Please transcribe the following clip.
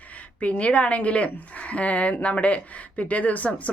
പിന്നീടാണെങ്കിൽ നമ്മുടെ പിറ്റേ ദിവസം.